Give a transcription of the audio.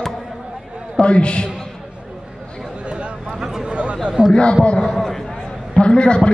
23 और यहाँ पर ठगने का।